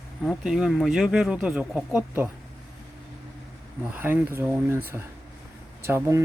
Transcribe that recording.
아무튼 이건 뭐 여배로도 좋고 꽃도 뭐 하행도 좋으면서 자봉.